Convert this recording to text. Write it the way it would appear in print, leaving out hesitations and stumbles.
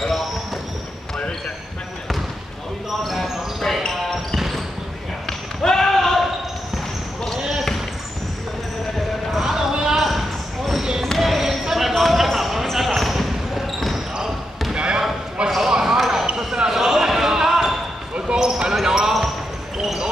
我有呢隻。左邊多隻，左邊多隻。打落去啊！我哋贏咩？贏身高。廿一，喂，手啊，又唔出聲啊！舉高，係啦，有啦，過唔到。